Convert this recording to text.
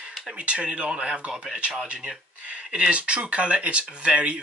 Let me turn it on. I have got a bit of charge in here. It is true colour. It's very,